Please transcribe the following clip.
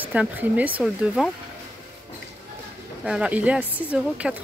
C'est imprimé sur le devant. Alors, il est à 6,90 €.